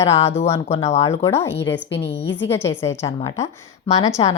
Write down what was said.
రాదు అనుకున్న వాళ్ళు కూడా ఈ రెసిపీని ఈజీగా చేసేయచ్చు అనమాట. మన ఛానల్.